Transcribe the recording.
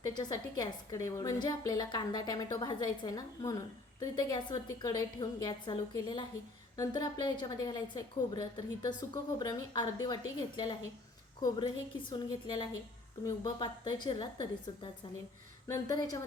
त्याच्यासाठी गॅसकडे वळू, म्हणजे आपल्याला कांदा टॅमॅटो भाजायचा आहे ना म्हणून. तर इथं गॅसवरती कढई ठेवून गॅस चालू केलेला आहे. नंतर आपल्याला याच्यामध्ये घालायचं आहे खोबरं. तर इथं सुकं खोबरं मी अर्धी वाटी घेतलेलं आहे. खोबरं हे किसून घेतलेलं आहे, तुम्ही उभं पातळ चिरला तरीसुद्धा चालेल. नंतर याच्यामध्ये